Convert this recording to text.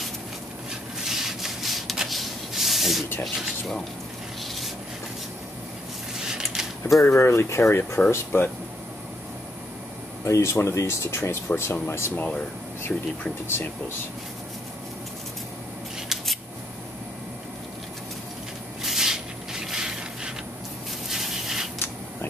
And detaches as well. I very rarely carry a purse, but I use one of these to transport some of my smaller 3D printed samples.